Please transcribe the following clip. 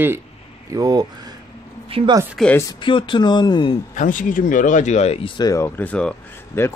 요 핀방 특히 SPO2는 방식이 좀 여러 가지가 있어요. 그래서.